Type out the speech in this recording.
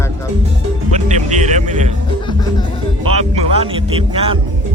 ครับ มันเต็มที่เลยมื้อนี้ เพราะมื้อวานนี่ติดงาน